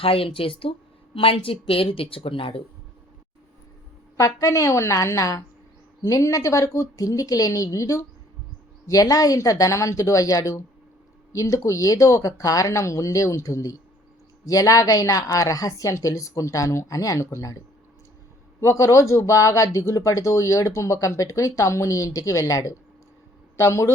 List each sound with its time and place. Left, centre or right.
0.4 s speech: left
2.0 s speech: left
4.2 s speech: left
18.6 s speech: left